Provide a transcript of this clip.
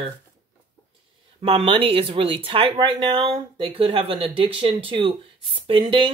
My money is really tight right now. They could have an addiction to spending.